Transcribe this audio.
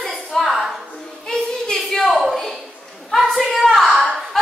Sessuale, i figli dei fiori, a Che Guevara,